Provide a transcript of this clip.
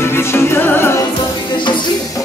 شوية.